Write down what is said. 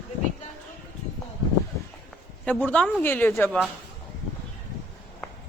Bebekler çok küçük. Ya buradan mı geliyor acaba?